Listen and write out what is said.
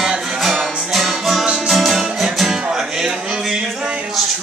I can't believe that it's true.